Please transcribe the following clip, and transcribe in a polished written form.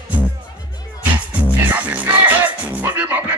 But him a play.